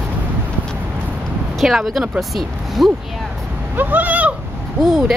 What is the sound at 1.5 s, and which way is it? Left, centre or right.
A woman's voice, centre.